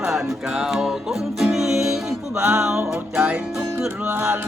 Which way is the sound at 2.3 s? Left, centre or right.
Centre.